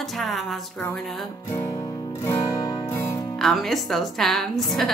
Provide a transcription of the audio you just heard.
The time I was growing up. I miss those times.